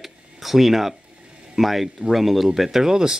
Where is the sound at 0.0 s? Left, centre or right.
Centre.